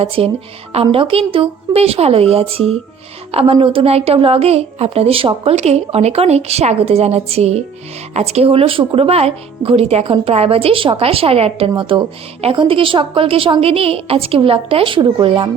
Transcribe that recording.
আছেন। আমরাও কিন্তু বেশ ভালোই আছি। আমার নতুন আরেকটা ব্লগে আপনাদের সকলকে অনেক অনেক স্বাগত জানাচ্ছি। আজকে হলো শুক্রবার, ঘড়িতে এখন প্রায় বাজে সকাল 8:30টার মতো। এখন থেকে সকলকে সঙ্গে নিয়ে আজকে ব্লগটা শুরু করলাম।